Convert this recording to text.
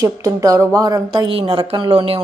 చెప్తుంటారో వారంతా ఈ నరకంలోనే.